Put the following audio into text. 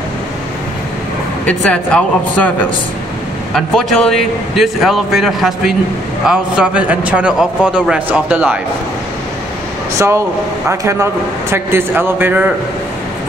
It says out of service. Unfortunately, this elevator has been out of service and turned off for the rest of the life. So I cannot take this elevator.